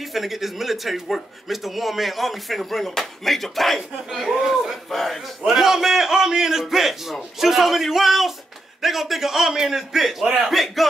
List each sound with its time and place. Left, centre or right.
0.0 s speech: centre
4.1 s speech: centre
10.2 s speech: centre
10.5 s speech: centre